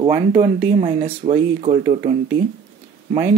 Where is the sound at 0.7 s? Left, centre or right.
Right.